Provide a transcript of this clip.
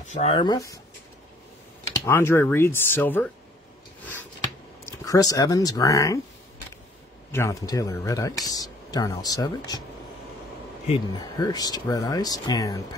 Freiermuth. Andre Reed, silver. Chris Evans, grind. Jonathan Taylor, red ice. Darnell Savage. Hayden Hurst, red ice. And